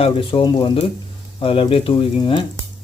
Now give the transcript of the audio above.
அப்படியே சோம்பு வந்து அதில் அப்படியே தூவிக்குங்க.